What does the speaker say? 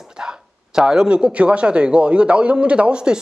자, 여러분들 꼭 기억하셔야 돼요. 이런 문제 나올 수도 있어.